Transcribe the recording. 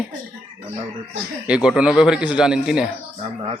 আমার নাম রিপন। এই ঘটনার ব্যাপারে কিছু জানেন কি না? আমরা।